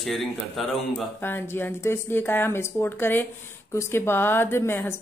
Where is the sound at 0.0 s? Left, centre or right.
Centre.